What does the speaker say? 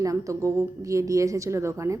তো গোগু গিয়ে দিয়ে এসেছিলো দোকানে।